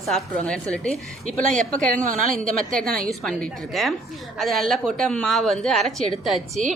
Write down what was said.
சாப்பிட்ருவாங்களேன்னு சொல்லிட்டு இப்போல்லாம் எப்போ கிழங்கு வாங்கினாலும் இந்த மெத்தட் தான் நான் யூஸ் பண்ணிகிட்டு இருக்கேன். அதை நல்லா போட்டு மாவு வந்து அரைச்சி எடுத்தாச்சு.